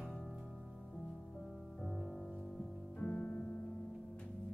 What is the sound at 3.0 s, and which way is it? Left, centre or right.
Music, centre.